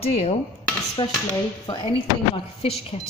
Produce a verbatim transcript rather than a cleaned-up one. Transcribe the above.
Ideal, especially for anything like a fish kettle.